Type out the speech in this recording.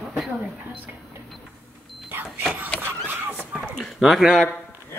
Don't show their passcode. Don't show their password. Knock, knock.